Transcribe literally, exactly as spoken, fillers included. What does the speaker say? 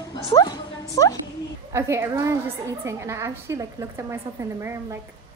Okay, everyone is just eating, and I actually like looked at myself in the mirror. I'm like,